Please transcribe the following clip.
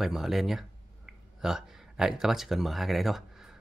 Phải mở lên nhé. Rồi, đấy, các bác chỉ cần mở hai cái đấy thôi.